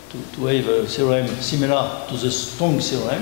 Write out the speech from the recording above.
To have a theorem similar to the strong theorem.